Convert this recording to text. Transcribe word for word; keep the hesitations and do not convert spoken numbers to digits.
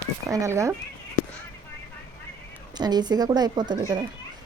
ఫైనల్గా. అండ్ ఈజీగా కూడా అయిపోతుంది కదా.